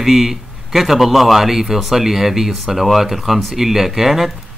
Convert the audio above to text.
الذي كتب الله عليه فيصلي هذه الصلوات الخمس إلا كانت.